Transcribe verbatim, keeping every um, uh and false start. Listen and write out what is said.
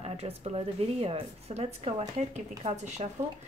Address below the video. So let's go ahead, give the cards a shuffle.